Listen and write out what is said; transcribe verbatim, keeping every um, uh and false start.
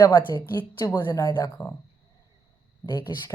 আছে, কিচ্ছু বোঝে না। দেখো, দেখিস।